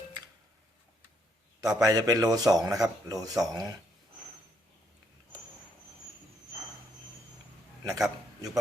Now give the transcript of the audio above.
ต่อไปจะเป็น row 2นะครับ row 2นะครับอยู่